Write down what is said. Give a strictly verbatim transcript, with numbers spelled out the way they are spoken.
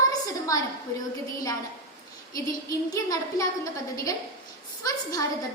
ശതമാനം പുരോഗതിയിലാണ്. ഇതിൽ ഇന്ത്യ നടപ്പിലാക്കുന്ന പദ്ധതികൾ സ്വച്ഛ് ഭാരത്.